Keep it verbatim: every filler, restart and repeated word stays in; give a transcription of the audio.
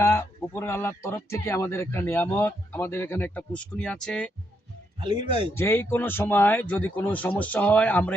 উপরের আল্লাহর তরফ থেকে আমাদের একটা নিয়ামত। আমাদের এখানে একটা পুষ্কুনি আছে। যেই কোনো সময় যদি কোনো সমস্যা হয় আমরা।